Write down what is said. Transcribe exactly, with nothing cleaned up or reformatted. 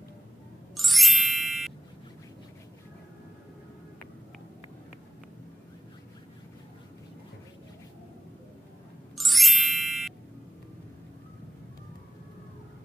(no speech)